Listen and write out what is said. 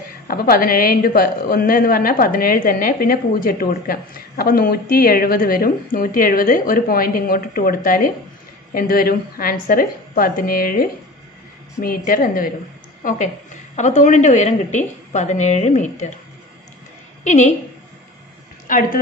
അപ്പോൾ 17 × 1 എന്ന് പറഞ്ഞാൽ 17 തന്നെ, പിന്നെ 0 ഇട്ട് കൊടുക്കുക. അപ്പോൾ 170 വരും. 170 ഒരു പോയിന്റ് ഇങ്ങോട്ട് ഇട്ട് കൊടുത്താൽ എന്ത് വരും? ആൻസർ 17 മീറ്റർ എന്ന് വരും. ഓക്കെ, അപ്പോൾ തൂണിന്റെ ഉയരം കിട്ടി 17 മീറ്റർ. ഇനി അടുത്തത്.